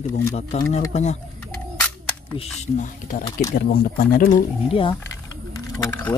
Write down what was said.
Gerbong belakangnya rupanya. Wih, nah kita rakit gerbong depannya dulu. Ini dia. Oke.